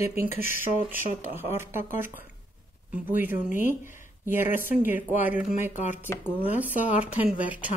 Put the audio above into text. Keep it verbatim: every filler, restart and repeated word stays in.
Դեպ ինքը շատ-շատ արտակարգ բույր ունի, երեսուն երկու հարյուր մեկ արտիկուլը, սա արդեն վերջանում։